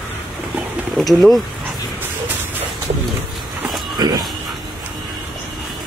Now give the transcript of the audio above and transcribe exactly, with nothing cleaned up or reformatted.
Julung.